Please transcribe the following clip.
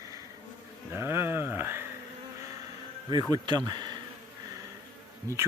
Да. Ви хоч там нічого.